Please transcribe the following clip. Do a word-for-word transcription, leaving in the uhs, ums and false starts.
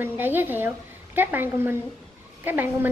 Mình đã giới thiệu. Các bạn cùng mình các bạn cùng mình.